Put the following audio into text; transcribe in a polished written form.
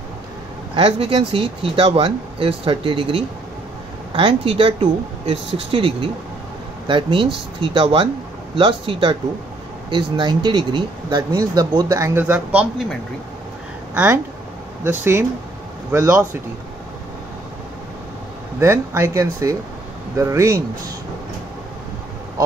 As we can see, theta 1 is 30 degree and theta 2 is 60 degree. That means theta 1 plus theta 2 is 90 degree. That means both the angles are complementary and the same velocity. Then I can say the range